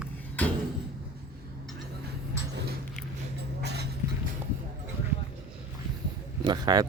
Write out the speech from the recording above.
ขาย